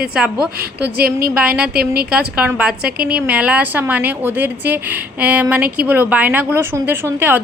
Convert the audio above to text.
চাপবো। তো যেমনি বায়না তেমনি কাজ, কারণ বাচ্চাকে নিয়ে মেলা আসা মানে ওদের যে মানে কি বলবো, বায়নাগুলো শুনতে শুনতে।